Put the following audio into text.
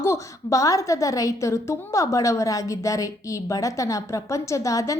ಹಾಗೂ ಭಾರತದ ರೈತರು ತುಂಬ ಬಡವರಾಗಿದ್ದಾರೆ. ಈ ಬಡತನ ಪ್ರಪಂಚದಾದ್ಯಂತ.